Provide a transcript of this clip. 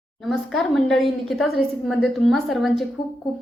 नमस्कार मंडळी, निकिताज रेसिपीमध्ये तुम्हा सर्वांचे खूप खूप.